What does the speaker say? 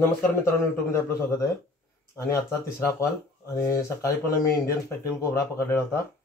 नमस्कार मित्रांनो, यूट्यूबमध्ये आपलं स्वागत आहे. आणि आजचा तिसरा कॉल आणि सकाळी पण आम्ही Indian spectacled cobra पकडलेला होता.